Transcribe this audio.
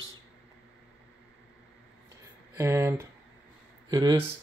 And it is